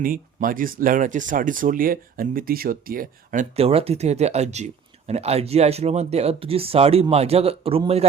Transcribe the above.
माझी लग्नाची साडी चोरली आहे आणि मी ती शोधतीये. आणि तेवढा तिथे येते आजी आणि आजी आयुषला म्हणते, "अगं, तुझी साडी माझ्या रूममध्ये काय?"